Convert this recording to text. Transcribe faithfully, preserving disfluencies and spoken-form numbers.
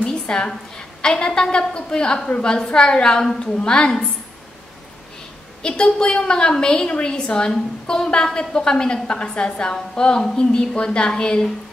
Visa, ay natanggap ko po yung approval for around two months. Ito po yung mga main reason kung bakit po kami nagpakasal sa Hong Kong. Hindi po dahil